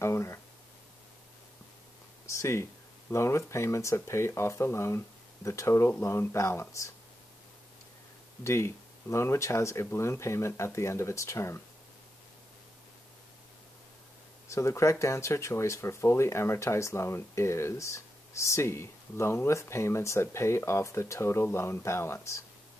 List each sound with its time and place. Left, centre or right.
0.0 s speech: left
2.2 s speech: left
8.5 s speech: left
14.5 s speech: left